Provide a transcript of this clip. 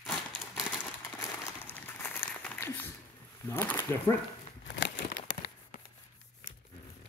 No, different.